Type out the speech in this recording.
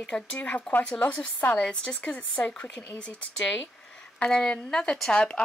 I do have quite a lot of salads just because it's so quick and easy to do. And then in another tub